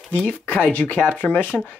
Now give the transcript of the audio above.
Thief Kaiju Capture Mission.